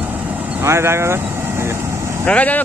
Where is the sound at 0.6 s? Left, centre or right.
Right.